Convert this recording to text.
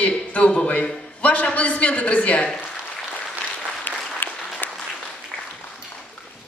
Дубовой. Ваши аплодисменты, друзья!